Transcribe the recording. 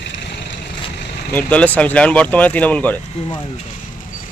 নির্দলের স্বামী ছিল, এখন বর্তমানে তৃণমূল করে। তৃণমূল করে।